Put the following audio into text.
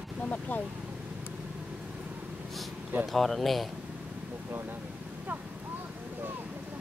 នៅមាត់ផ្លូវ មកថតអត់នេះ មកផ្លូវណា? ចុះ។